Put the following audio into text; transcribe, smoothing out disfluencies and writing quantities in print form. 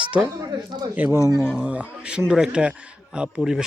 এবং সুন্দর একটা পরিবেশ।